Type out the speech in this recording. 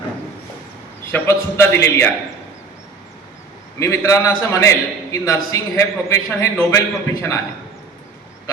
शपथसुद्धा दिलेली आहे. मी मित्रांना असं म्हणेल की नर्सिंग हे प्रोफेशन हे नोबेल प्रोफेशन आहे.